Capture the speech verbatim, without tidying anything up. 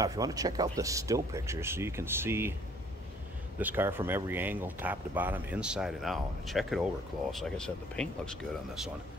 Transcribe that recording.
Now, if you want to check out the still pictures so you can see this car from every angle, top to bottom, inside and out, check it over close. Like I said, the paint looks good on this one.